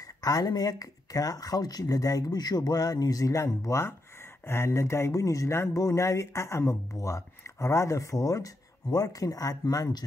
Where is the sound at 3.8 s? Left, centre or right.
Left.